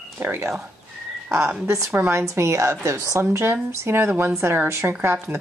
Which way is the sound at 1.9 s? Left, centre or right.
Right.